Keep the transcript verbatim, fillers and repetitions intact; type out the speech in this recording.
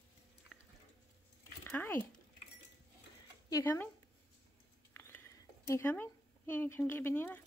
Hi. You coming? You coming? You gonna come get a banana?